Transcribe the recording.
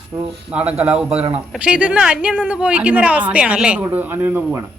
ഒരു നാടൻ കലാ ഉപകരണം. പക്ഷെ ഇതിന്ന് അന്യം നിന്ന് പോയിക്കുന്ന ഒരു അവസ്ഥയാണല്ലേ? അന്യം നിന്ന് പോവാണ്.